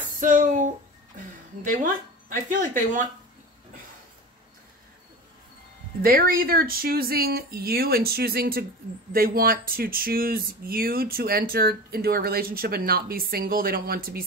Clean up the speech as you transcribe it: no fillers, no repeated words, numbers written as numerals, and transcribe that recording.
So they want, I feel like they want, they're either choosing you and choosing to, they want to choose you to enter into a relationship and not be single. They don't want to be